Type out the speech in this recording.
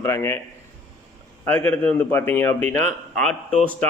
சொல்கிறாங்க. அதுக்கடுத்து வந்து பார்த்தீங்க அப்படின்னா ஆட்டோ.